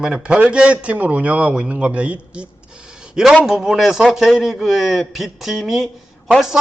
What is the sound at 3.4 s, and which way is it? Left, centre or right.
A man's voice, centre.